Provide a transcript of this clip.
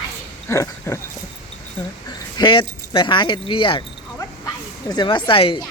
เฮ็ด ไปหาเฮ็ดเวียก เอามันไป มันจะมาใส่